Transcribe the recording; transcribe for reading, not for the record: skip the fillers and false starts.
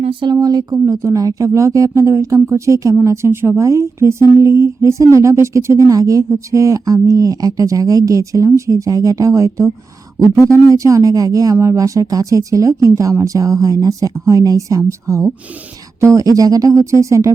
আসসালামু আলাইকুম, নতুন আরেকটা ব্লগে আপনাদের welcome করছি। কেমন আছেন সবাই? রিসেন্টলি না, বেশ কিছুদিন আগে হচ্ছে আমি একটা জায়গায় গিয়েছিলাম। সেই জায়গাটা হয়তো উদ্বোধন হয়েছে অনেক আগে, আমার বাসার কাছে ছিল, কিন্তু আমার যাওয়া হয় নাই সামহাও। তো এই জায়গাটা হচ্ছে সেন্টার।